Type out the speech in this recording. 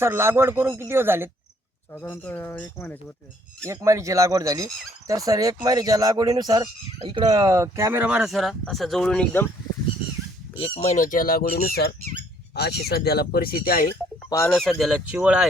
Sir, लागवड करून किती दिवस झालेत? साधारणतः एक महिन्याच्या वरती आहे. एक महिन्याची लागवड झाली. तर सर, एक महिन्याच्या लागवडीनुसार इकडं कॅमेरा मारा सर, असं जवळून एकदम. एक महिन्याच्या लागवडीनुसार अशी सध्याला परिस्थिती आहे. पानं सध्याला चिवळ आहे.